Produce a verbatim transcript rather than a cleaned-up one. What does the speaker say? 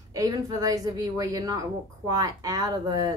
Even for those of you where you're not quite out of the